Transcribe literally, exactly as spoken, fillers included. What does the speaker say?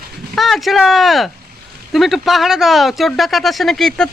আচ্ছা, তুমি একটু পাহারা দাও, চোর ডাকাত আসে নাকি।